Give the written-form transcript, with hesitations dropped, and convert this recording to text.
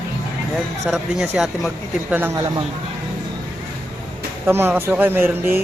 Ayan, sarap din niya si ate magtimpla ng alamang. Ito mga kasukay, mayroon din.